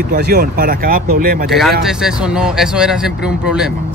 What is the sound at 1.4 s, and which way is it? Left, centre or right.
Speech, centre.